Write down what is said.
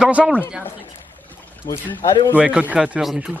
Ensemble. Moi aussi. Allez, on Ouais, code créateur, Michou.